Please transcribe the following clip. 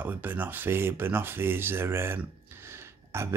With Banoffee. Banoffee is a